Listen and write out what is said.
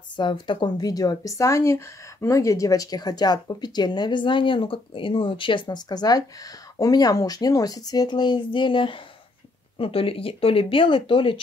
В таком видеоописании. Многие девочки хотят попетельное вязание, ну, честно сказать, у меня муж не носит светлые изделия, ну, то ли белый, то ли